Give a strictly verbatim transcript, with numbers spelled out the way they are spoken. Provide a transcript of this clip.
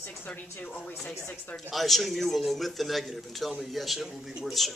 Six thirty-two, or we say six thirty-two. I assume you will omit the negative and tell me, yes, it will be worth six.